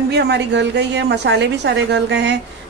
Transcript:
भी हमारी गल गई है, मसाले भी सारे गल गए हैं।